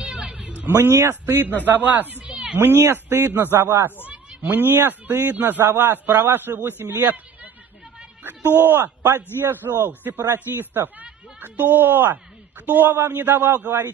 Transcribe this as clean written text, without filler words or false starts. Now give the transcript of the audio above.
Мне стыдно за вас. Мне стыдно за вас. Мне стыдно за вас. Про ваши 8 лет. Кто поддерживал сепаратистов? Кто? Кто вам не давал говорить?